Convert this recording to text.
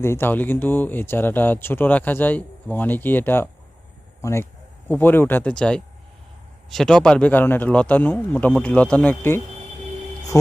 দিই তাহলে কিন্তু এই চারাটা ছোট রাখা যায় এবং অনেকেই এটা অনেক উপরে উঠাতে চায়, সেটাও পারবে, কারণ এটা লতানো, মোটামুটি লতানো একটি।